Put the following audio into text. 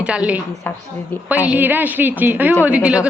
चालले. दीदी, साक्षी दीदी. पहिली ना श्रीची. अयो दीदीला.